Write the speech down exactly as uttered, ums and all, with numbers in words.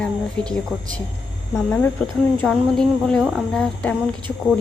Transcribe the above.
আমরা ভিডিও করছি। মাম্মামের প্রথম জন্মদিন বলেও আমরা তেমন কিছু করি।